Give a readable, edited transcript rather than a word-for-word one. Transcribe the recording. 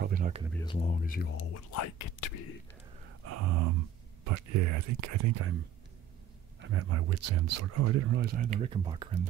Probably not going to be as long as you all would like it to be. But yeah, I think I'm at my wit's end. Sort of. Oh, I didn't realize I had the Rickenbacker in.